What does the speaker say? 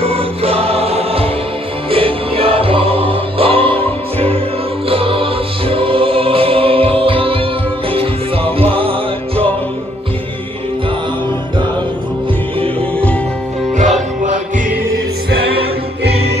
Trai, ngin ïaroh bymjukut shuh. Sawa jong ki tang dang kiew, katba ki snem ki